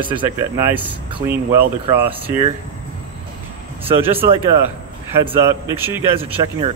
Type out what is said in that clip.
There's like that nice clean weld across here. So just like a heads up, make sure you guys are checking your